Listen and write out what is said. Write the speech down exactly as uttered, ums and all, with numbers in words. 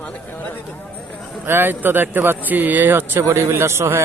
এই তো দেখতে পাচ্ছি, এই হচ্ছে বডি বিল্ডার সোহেল।